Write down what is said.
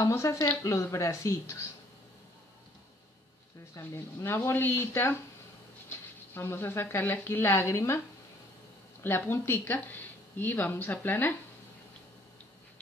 Vamos a hacer los bracitos. Entonces también una bolita, vamos a sacarle aquí lágrima, la puntica, y vamos a aplanar.